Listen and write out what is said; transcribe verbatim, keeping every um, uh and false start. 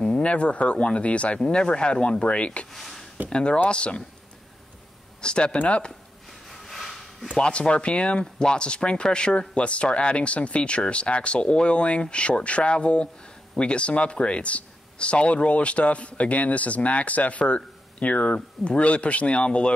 Never hurt one of these. I've never had one break, and they're awesome. Stepping up, lots of R P M, lots of spring pressure. Let's start adding some features. Axle oiling, short travel, we get some upgrades. Solid roller stuff. Again, this is max effort. You're really pushing the envelope.